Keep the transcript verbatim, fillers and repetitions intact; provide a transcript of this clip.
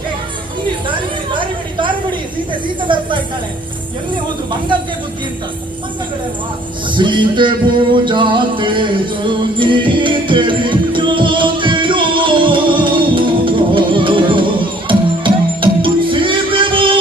ಸುಮ್ಮನೆ ದಾರಿ ಬಿಡಿ, ದಾರಿ ಬಿಡಿ, ದಾರಿ ಬಿಡಿ. ಸೀತೆ, ಸೀತೆ ಬರ್ತಾ ಇದ್ದಾಳೆ. ಎಲ್ಲಿ ಹೋದ್ರು ಮಂಗದ್ದೇ ಬುದ್ಧಿ ಅಂತ ಮಂಗಗಳಲ್ವಾ? ಸೀತೆ ಭೂಜಾತೆ ಸುನೀತೆ ವಿಖ್ಯಾತೆಯೋ. ಸೀತೆ.